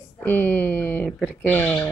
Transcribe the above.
E perché